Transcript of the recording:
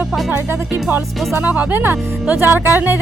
শাড়িটাতে কি ফলস বসানো হবে না, তো যার কারণে।